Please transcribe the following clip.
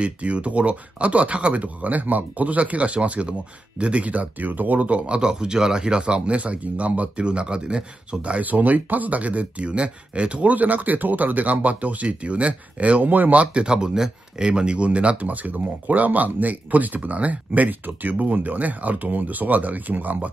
っていうところ、あとは高部とかがね、まあ今年は怪我してますけども、出てきたっていうところと、あとは藤原、平沢もね、最近頑張ってる中でね、そのダイソーの一発だけでっていうね、ところじゃなくてトータルで頑張ってほしいっていうね、思いもあって多分ね、今2軍でなってますけども、これはまあね、ポジティブなね、メリットっていう部分ではね、あると思うんで、そこは打撃も頑張って。